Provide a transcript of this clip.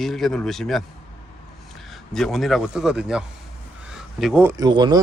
길게 누르시면 이제 ON이라고 뜨거든요. 그리고 요거는